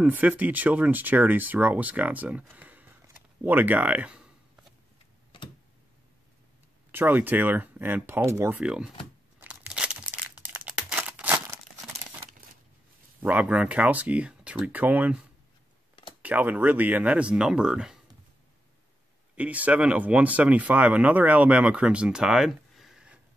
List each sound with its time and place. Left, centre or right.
0.0 s speech: centre
6.9 s speech: centre
9.4 s crumpling: centre
13.2 s speech: centre
16.2 s speech: centre
19.3 s speech: centre